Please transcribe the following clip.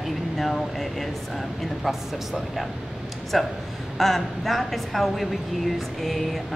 Even though it is in the process of slowing down. So that is how we would use a